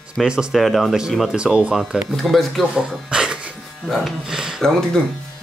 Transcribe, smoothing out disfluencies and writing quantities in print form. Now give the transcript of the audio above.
Het is meestal stare down dat je iemand in zijn ogen aankijkt. Moet ik hem bij zijn keel pakken? Ja. Dat moet ik doen.